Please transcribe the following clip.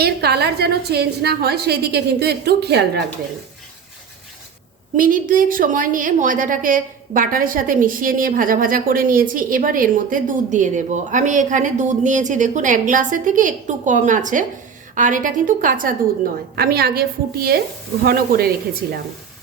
এর কালার যেন চেঞ্জ না হয় সেই দিকে কিন্তু একটু খেয়াল রাখবেন। মিনিট দুয়েক সময় নিয়ে ময়দাটাকে বাটারের সাথে মিশিয়ে নিয়ে ভাজা ভাজা করে নিয়েছি। এবার এর মধ্যে দুধ দিয়ে দেব। আমি এখানে দুধ নিয়েছি, দেখুন এক গ্লাসের থেকে একটু কম আছে, আর এটা কিন্তু কাঁচা দুধ নয়, আমি আগে ফুটিয়ে ঘন করে রেখেছিলাম।